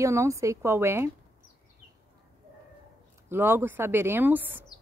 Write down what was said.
Eu não sei qual é. Logo saberemos.